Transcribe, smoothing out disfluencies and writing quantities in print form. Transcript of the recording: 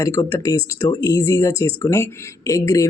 సరికొత్త టేస్ట్తో ఈజీగా చేసుకునే ఎగ్ గ్రేవీ.